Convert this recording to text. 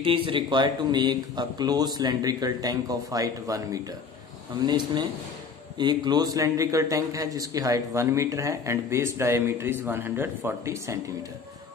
It is required to make a close cylindrical tank of height 1 meter. हमने इसमें एक close cylindrical tank है जिसकी height 1 metre है and base diameter is 140 centimetre.